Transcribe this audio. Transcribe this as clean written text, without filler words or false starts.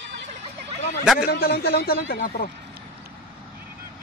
ಉಂತಲ್ಲ ಉಂತಲ್ಲ ಉಂತಲ್ಲ ಉಂತಲ್ಲ.